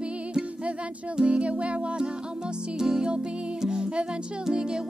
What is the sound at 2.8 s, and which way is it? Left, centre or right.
Music, centre.